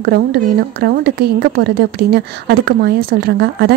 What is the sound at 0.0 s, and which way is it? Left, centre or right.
Speech, right.